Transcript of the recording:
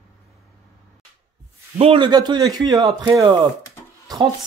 Bon, le gâteau il a cuit, hein, après 30.